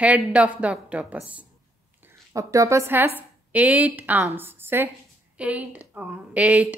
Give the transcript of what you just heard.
Head of the octopus. Octopus has 8 arms. Say. 8 arms. 8.